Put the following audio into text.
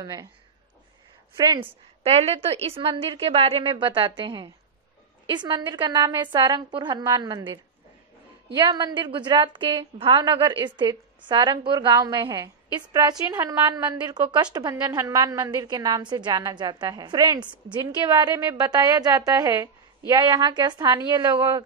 में। फ्रेंड्स, पहले तो इस मंदिर के बारे में बताते हैं। इस मंदिर का नाम है सारंगपुर हनुमान मंदिर। यह मंदिर गुजरात के भावनगर स्थित सारंगपुर गांव में है। इस प्राचीन हनुमान मंदिर को कष्ट भंजन हनुमान मंदिर के नाम से जाना जाता है। फ्रेंड्स, जिनके बारे में बताया जाता है या यहाँ के स्थानीय लोगों का।